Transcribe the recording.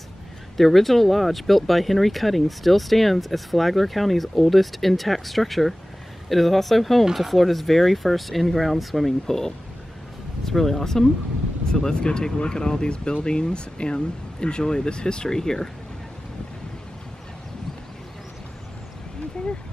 The original lodge, built by Henry Cutting, still stands as Flagler County's oldest intact structure. It is also home to Florida's very first in-ground swimming pool. It's really awesome. So let's go take a look at all these buildings and enjoy this history here.